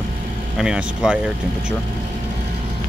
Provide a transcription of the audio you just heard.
I mean, I supply air temperature.